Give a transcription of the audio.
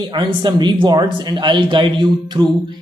Earn some rewards, and I'll guide you through.